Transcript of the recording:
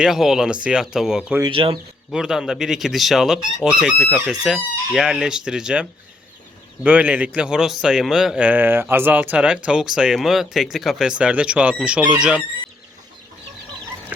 Siyah oğlanı siyah tavuğa koyacağım. Buradan da bir iki dişi alıp o tekli kafese yerleştireceğim. Böylelikle horoz sayımı azaltarak tavuk sayımı tekli kafeslerde çoğaltmış olacağım.